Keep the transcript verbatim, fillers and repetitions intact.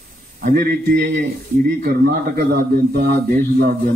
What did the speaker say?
ಅದೇ ರೀತಿ ಇಡೀ ಕರ್ನಾಟಕದಾದ್ಯಂತ, ದೇಶದಾದ್ಯಂತ.